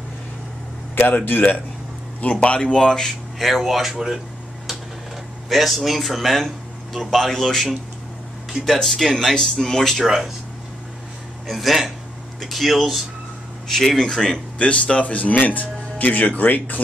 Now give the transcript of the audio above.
Gotta do that. A little body wash, hair wash with it. Vaseline for men, a little body lotion. Keep that skin nice and moisturized. And then the Kiehl's shaving cream. This stuff is mint. Gives you a great clean.